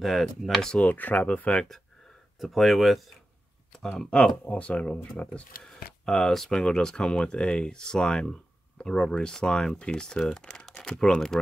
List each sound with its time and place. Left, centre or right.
0.0 s speech: centre
0.7 s speech: left
2.4 s speech: centre
4.5 s speech: left
6.0 s speech: centre
10.4 s typing: centre
10.8 s speech: centre